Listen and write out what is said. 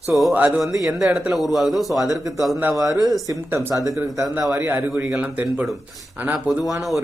So அது வந்து எந்த இடத்துல உருவாகுதோ ஸோ அதற்கு தகுந்தவாறு சிம்டம்ஸ், அதுக்கு தகுந்தவாறு அறிகுறிகள்லாம் தென்படும். ஆனால் பொதுவான ஒரு